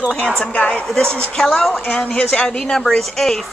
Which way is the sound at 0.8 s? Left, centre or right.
Centre.